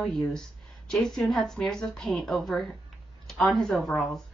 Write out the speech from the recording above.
No use. Jay soon had smears of paint on his overalls.